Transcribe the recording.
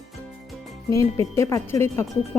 నేను పెట్టే పచ్చడి తక్కువ.